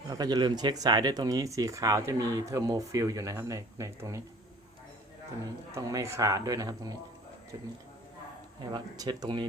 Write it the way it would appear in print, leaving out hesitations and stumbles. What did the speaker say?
แล้วก็อย่าลืมเช็คสายด้วยตรงนี้สีขาวจะมีเทอร์โมฟิลอยู่นะครับในตรงนี้ ตรงนี้ต้องไม่ขาดด้วยนะครับ ตรงนี้จุดนี้ ให้ว่าเช็ดตรงนี้